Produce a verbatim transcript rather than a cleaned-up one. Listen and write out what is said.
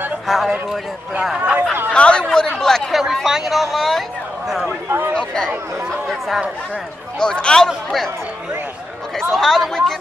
Hollywood in Black. Hollywood in Black. Can we find it online? No. Okay. It's out of print. Oh, it's out of print. Yeah. Okay, so how do we get